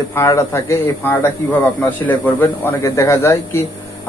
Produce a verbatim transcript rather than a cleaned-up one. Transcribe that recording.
ফাঁড়াটা থাকে, এই ফাঁড়াটা কিভাবে আপনারা সেলাই করবেন। অনেকে দেখা যায় কি।